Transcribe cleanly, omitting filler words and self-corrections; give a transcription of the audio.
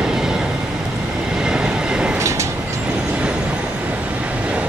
(no speech)